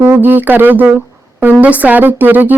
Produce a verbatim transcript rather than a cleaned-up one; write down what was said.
ಕೂಗಿ ಕರೆದು ಒಂದು ಸಾರಿ ತಿರುಗಿ.